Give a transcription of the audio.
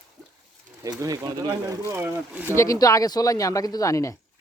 একদমই কোনোদিন। এটা কিন্তু আগে চলাই আমরা কিন্তু জানি না।